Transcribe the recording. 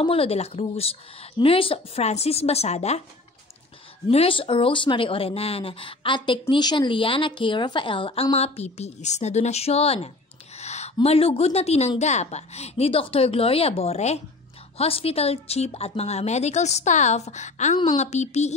Romulo de la Cruz, Nurse Francis Basada, Nurse Rosemary Orenan at Technician Liana K. Rafael ang mga PPEs na donasyon. Malugod na tinanggap ni Dr. Gloria Bore, Hospital Chief at mga medical staff ang mga PPE.